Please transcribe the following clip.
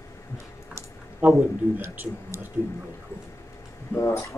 I wouldn't do that to him. That's being really cruel.